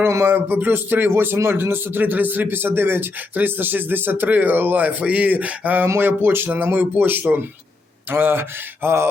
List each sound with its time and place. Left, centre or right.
0.3 s speech: right